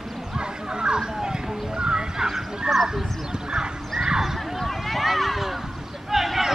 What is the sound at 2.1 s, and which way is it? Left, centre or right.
Goose, centre.